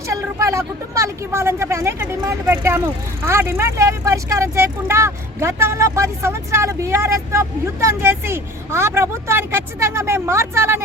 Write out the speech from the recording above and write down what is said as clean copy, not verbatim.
లక్షల రూపాయలు ఆ కుటుంబాలకి ఇవ్వాలని చెప్పి అనేక డిమాండ్లు పెట్టాము. ఆ డిమాండ్లు ఏవి పరిష్కారం చేయకుండా గతంలో 10 సంవత్సరాలు బీఆర్ఎస్ తో యుద్ధం చేసి ఆ ప్రభుత్వాన్ని ఖచ్చితంగా మేము మార్చాలని.